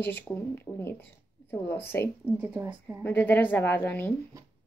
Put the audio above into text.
Knížečku uvnitř jsou losy. Je to hezké. Mám to teda zavázaný.